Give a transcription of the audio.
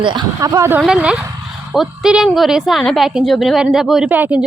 അപ്പോൾ അതുകൊണ്ട് തന്നെ ഒത്തിരി എൻക്വയറീസാണ് പാക്കിംഗ് ജോബിന് വരുന്നത്. അപ്പോൾ ഒരു പാക്കിംഗ്